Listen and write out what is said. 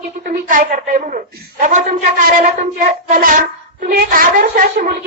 की तुम्ही काय करताय म्हणून. त्यामुळे तुमच्या कार्याला तुमचे सलाम. तुम्ही एक आदर्श अशी मुलगी.